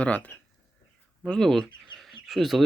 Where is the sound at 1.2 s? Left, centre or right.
Centre.